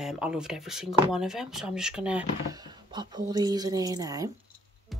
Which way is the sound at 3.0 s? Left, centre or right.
Centre.